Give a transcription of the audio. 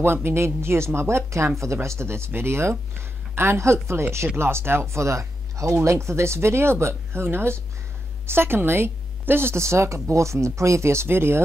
I won't be needing to use my webcam for the rest of this video, and hopefully it should last out for the whole length of this video, but who knows. Secondly, this is the circuit board from the previous video.